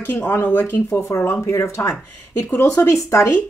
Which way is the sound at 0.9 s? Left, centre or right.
Left.